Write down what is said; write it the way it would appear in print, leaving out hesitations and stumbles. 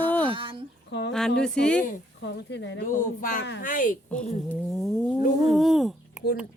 ของ อ่านดูสิ ของที่ไหนนะ ดูฝากให้คุณ โอ้ ลุง คุณ